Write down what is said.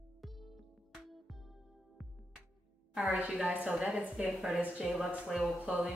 Alright, you guys, so that is it for this jluxlabel clothing